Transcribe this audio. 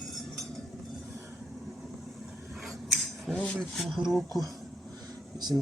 Якого року?